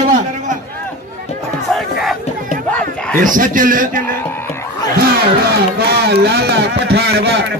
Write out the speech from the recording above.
هي سچل واه واه واه لالا پٺاڻ واه.